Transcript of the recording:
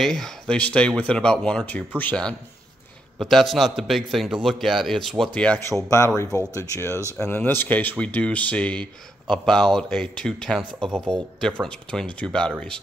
They stay within about 1 or 2%, but that's not the big thing to look at. It's what the actual battery voltage is. And in this case, we do see about a 0.2 of a volt difference between the two batteries.